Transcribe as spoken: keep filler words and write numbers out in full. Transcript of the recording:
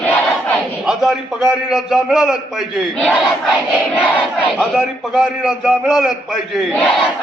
आजारी पगारी रजा मिळालाच पाहिजे. आजारी पगारी रजा मिळाल्याच पाहिजे.